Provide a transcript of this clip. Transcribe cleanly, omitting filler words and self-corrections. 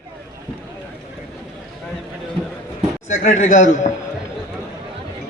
Secretary గారు.